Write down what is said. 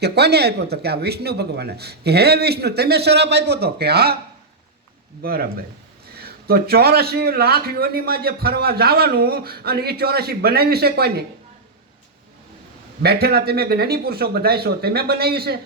કે કોને આપ્યો? તો કે આ વિષ્ણુ ભગવાને. કે હે વિષ્ણુ, તમે શરાપ આપ્યો? તો કે હા. બરાબર. તો 84 લાખ યોનીમાં જે ફરવા જવાનું અને એ 84 બનાવી છે કોને? બેઠેલા તમે જ્ઞાની પુરુષો બધા છો, તમે બનાવી છે?